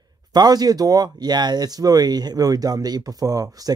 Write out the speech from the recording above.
If I was Theodore, yeah, it's really, really dumb that you prefer